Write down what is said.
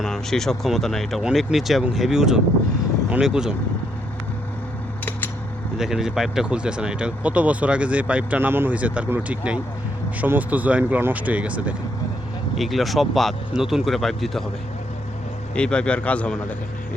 না, সেই সক্ষমতা নাই। এটা অনেক নিচে এবং হেভি ওজন, অনেক ওজন। দেখেন এই যে পাইপটা খুলতেছে না, এটা কত বছর আগে যে পাইপটা নামানো হয়েছে তার কোনো ঠিক নেই। সমস্ত জয়েন্টগুলো নষ্ট হয়ে গেছে। দেখেন এইগুলো সব বাদ, নতুন করে পাইপ দিতে হবে। এই পাইপে আর কাজ হবে না। দেখেন।